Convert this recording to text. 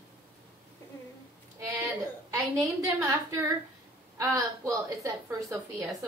And I named them after, well, except for Sophia.